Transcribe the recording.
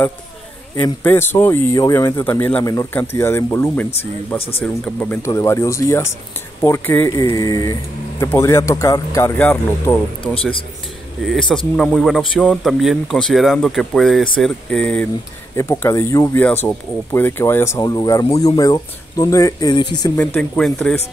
En peso y obviamente también la menor cantidad en volumen si vas a hacer un campamento de varios días, porque te podría tocar cargarlo todo. Entonces esta es una muy buena opción, también considerando que puede ser en época de lluvias o puede que vayas a un lugar muy húmedo donde difícilmente encuentres.